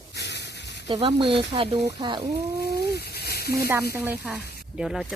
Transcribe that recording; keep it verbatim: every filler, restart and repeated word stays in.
แต่ว่ามือค่ะดูค่ะอุ้ยมือดำจังเลยค่ะ เดี๋ยวเราจะ